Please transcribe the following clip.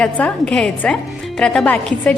याचा घ्यायचा आहे. तर आता बाकीचं.